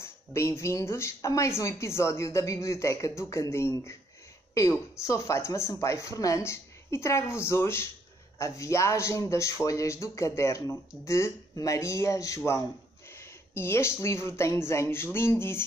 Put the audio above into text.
Bem-vindos a mais um episódio da Biblioteca do Candengue. Eu sou Fátima Sampaio Fernandes e trago-vos hoje A Viagem das Folhas do Caderno, de Maria João. E este livro tem desenhos lindíssimos.